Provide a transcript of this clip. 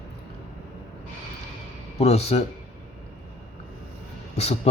Burası ısıtma.